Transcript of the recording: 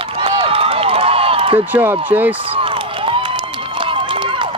Good job, Jace.